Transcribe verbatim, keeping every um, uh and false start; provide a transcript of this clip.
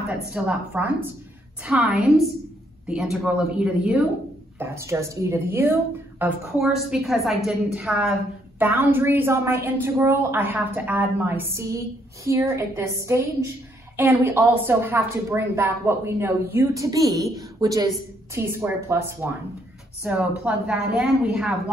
That's still out front, times the integral of e to the u, that's just e to the u. Of course, because I didn't have boundaries on my integral, I have to add my c here at this stage. And we also have to bring back what we know u to be, which is t squared plus one. So plug that in, we have